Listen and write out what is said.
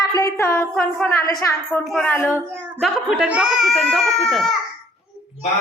आपल्या इथं कोण कोण आलं शांत? कोण कोण आलं? डोकं फुटन, डोकं फुटन, डोकं फुटन.